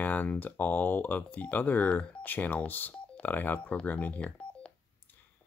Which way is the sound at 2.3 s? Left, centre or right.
Left.